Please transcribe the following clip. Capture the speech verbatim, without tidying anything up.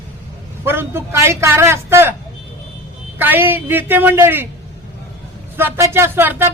परंतु काही कारण असतं, काही नेते मंडळी स्वतःच्या स्वार्था.